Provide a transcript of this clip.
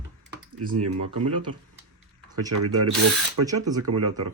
Знімемо акумулятор. Хоча в ідеалі було б почати з акумулятора.